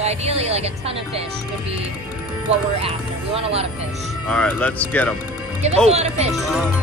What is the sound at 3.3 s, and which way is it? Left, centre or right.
Speech, centre.